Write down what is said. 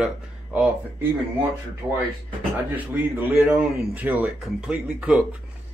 Off even once or twice. I just leave the lid on until it completely cooks.